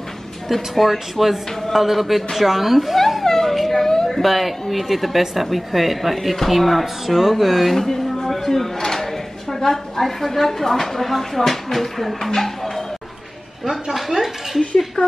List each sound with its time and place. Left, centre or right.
0.5 s speech: centre
3.4 s a sound: centre
3.8 s a sound: centre
4.2 s speech: centre
7.7 s a woman's voice: centre
12.4 s music: centre
13.9 s speech: centre
15.0 s speech: left